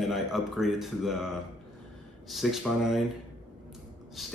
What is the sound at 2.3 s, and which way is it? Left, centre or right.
Speech, centre.